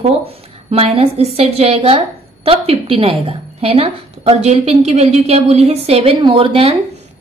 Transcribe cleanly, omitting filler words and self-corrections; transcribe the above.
देखो माइनस इस साइड जाएगा तब 15 आएगा, है ना। और जेल पेन की वैल्यू क्या बोली है, 7 मोर देन।